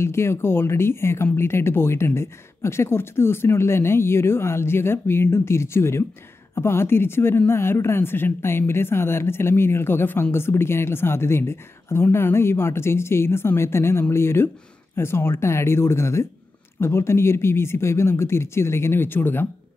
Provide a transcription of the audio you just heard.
ആൽഗയൊക്കെ already complete ആയിട്ട് പോയിട്ടുണ്ട്. പക്ഷേ കുറച്ച് ദിവസത്തിനുള്ളിൽ തന്നെ ഈ ഒരു ആൽജിയൊക്കെ വീണ്ടും തിരിച്ചു വരും. അപ്പോൾ ആ തിരിച്ചു വരുന്ന ആ ഒരു ട്രാൻസിഷൻ ടൈമിൽ സാധാരണ ചില മീനുകൾക്കൊക്കെ ഫംഗസ് പിടിക്കാനായിട്ടുള്ള സാധ്യതയുണ്ട്. അതുകൊണ്ടാണ് ഈ വാട്ടർ ചേഞ്ച് ചെയ്യുന്ന സമയത്ത് തന്നെ നമ്മൾ ഈ ഒരു സോൾട്ട് ആഡ് ചെയ്ത് കൊടുക്കുന്നത്. അതുപോലെ തന്നെ ഈ ഒരു PVC pipe നമുക്ക് തിരിച്ച് ഇതിലേക്ക് തന്നെ വെച്ച് കൊടുക്കാം.